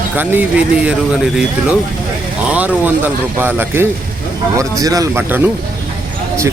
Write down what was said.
కని విని ఎరుగని రీతిలో 600 రూపాయలకి ఒరిజినల్ మటను.